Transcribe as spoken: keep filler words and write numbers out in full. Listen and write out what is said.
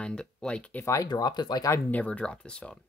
like if I dropped it, like I've never dropped this phone.